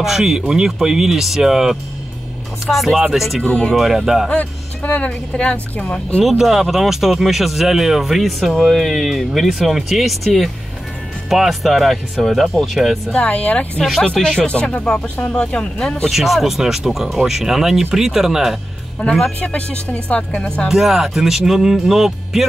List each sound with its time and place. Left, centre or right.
0.0 s speech: centre
3.4 s speech: centre
3.7 s speech: centre
4.8 s speech: left
6.2 s speech: centre
13.1 s speech: left
14.1 s speech: centre
14.4 s speech: left
16.1 s speech: centre
19.0 s a man's voice: left
19.4 s speech: left
20.6 s speech: centre